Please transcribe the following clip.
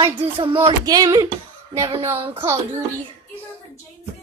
Might do some more gaming. Never know on Call of Duty.